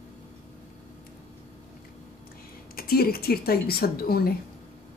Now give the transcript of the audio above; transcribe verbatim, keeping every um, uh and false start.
كتير كتير طيبة صدقوني.